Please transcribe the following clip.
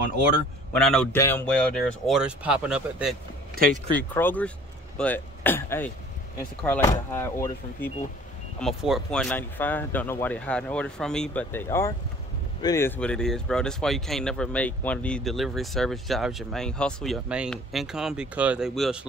Order when I know damn well there's orders popping up at that Tates Creek Kroger's. But hey, Instacart like to hide orders from people. I'm a 4.95. Don't know why they hiding orders from me, but they are. It is what it is, bro. That's why you can't never make one of these delivery service jobs your main hustle, your main income, because they will.